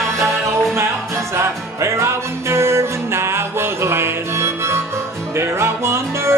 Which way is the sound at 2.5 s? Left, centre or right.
Right.